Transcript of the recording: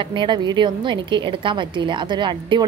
ചട്നിയുടെ video ഒന്നും എനിക്ക് എടുക്കാൻ പറ്റിയില്ല. അതൊരു അടിപൊളി.